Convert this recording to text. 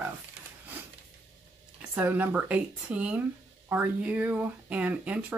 of. So number 18, are you an